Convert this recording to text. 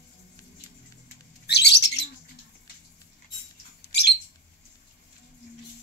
(no speech)